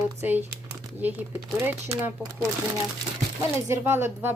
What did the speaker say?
Цей Єгипет, Туреччина походження. У мене зірвало два.